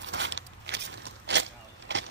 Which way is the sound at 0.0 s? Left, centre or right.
Right.